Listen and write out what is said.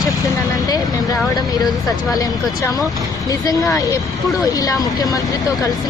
చెప్తున్నానంటే మేము రావడం ఈరోజు సచివాలయంకి వచ్చాము. నిజంగా ఎప్పుడు ఇలా ముఖ్యమంత్రితో కలిసి.